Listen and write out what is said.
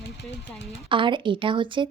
আর এটা হচ্ছে।